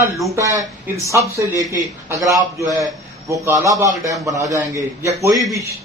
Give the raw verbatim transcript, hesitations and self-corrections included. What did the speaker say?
लूटा है, इन सब से लेके अगर आप जो है वो कालाबाग डैम बना जाएंगे या कोई भी।